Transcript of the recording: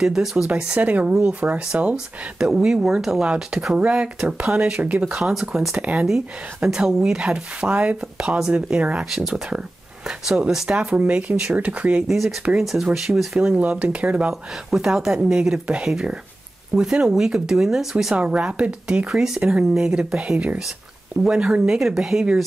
Did this was by setting a rule for ourselves that we weren't allowed to correct or punish or give a consequence to Andy until we'd had 5 positive interactions with her. So the staff were making sure to create these experiences where she was feeling loved and cared about without that negative behavior. Within a week of doing this, we saw a rapid decrease in her negative behaviors. When her negative behaviors